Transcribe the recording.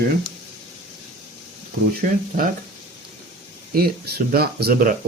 Вкручую, так. І сюди забираю.